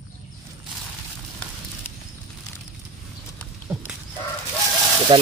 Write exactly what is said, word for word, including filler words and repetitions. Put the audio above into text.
Kita